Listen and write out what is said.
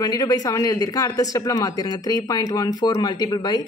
22 by 7 எழுதியிருக்கேன். அடுத்த ஸ்டெப்பில் மாற்றிருங்க. 3.14 multiple by.